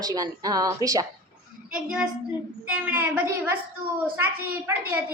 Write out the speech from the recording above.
શિવાની, ક્રિશા. એક દિવસ તેમણે બધી વસ્તુ સાચી પડતી હતી.